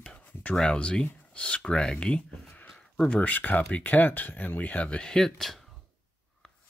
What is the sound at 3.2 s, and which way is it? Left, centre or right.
Speech, left.